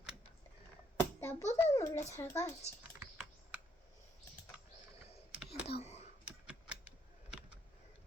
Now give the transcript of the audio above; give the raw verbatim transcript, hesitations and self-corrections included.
나보다는 원래 잘 가야지. 너무.